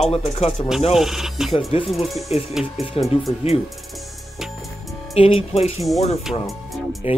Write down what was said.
I'll let the customer know, because this is what it's going to do for you. Any place you order from, and